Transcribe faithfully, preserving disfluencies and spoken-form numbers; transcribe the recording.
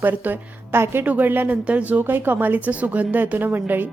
वापरतोय. पॅकेट उघडल्यानंतर जो काही कमालीचा सुगंध येतो ना मंडळी.